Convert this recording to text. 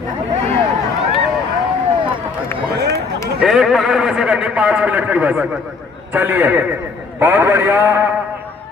एक पकड़ वैसे करनी 5 मिनट की बस। चलिए बहुत बढ़िया।